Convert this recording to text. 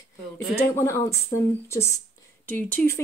If you don't want to answer them, just do two